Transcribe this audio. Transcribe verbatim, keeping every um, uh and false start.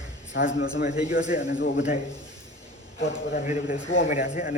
સાંજનો સમય થઈ ગયો છે અને જો બધા પોતપોતાની રીતે બધા સુવા મળ્યા છે અને.